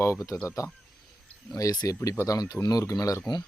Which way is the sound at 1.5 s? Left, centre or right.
Left.